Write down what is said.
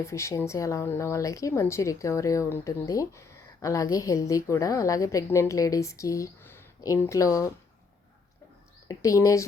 Deficiency అలా ఉన్న వాళ్ళకి మంచి రికవరీ ఉంటుంది. అలాగే హెల్దీ కూడా. అలాగే ప్రెగ్నెంట్ లేడీస్కి, ఇంట్లో టీనేజ్.